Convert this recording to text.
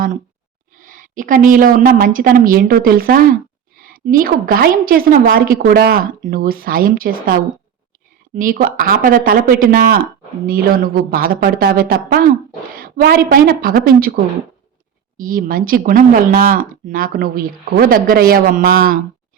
ఇక నీలో ఉన్న మంచితనం ఏంటో తెలుసా? నీకు గాయం చేసిన వారికి కూడా నువ్వు సాయం చేస్తావు. నీకు ఆపద తలపెట్టినా నీలో నువ్వు బాధపడతావే తప్ప వారిపైన పగ పెంచుకోవు. ఈ మంచి గుణం వలన నాకు నువ్వు ఎక్కువ దగ్గరయ్యావమ్మా.